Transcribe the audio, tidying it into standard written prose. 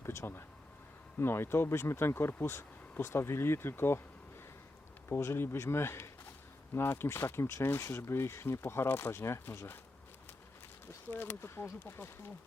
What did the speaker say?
Zabezpieczone. No i to byśmy ten korpus postawili, tylko położylibyśmy na jakimś takim czymś, żeby ich nie poharatać, nie? Może. Wiesz co, ja bym to położył po prostu.